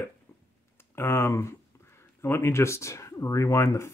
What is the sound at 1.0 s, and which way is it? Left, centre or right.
Speech, left.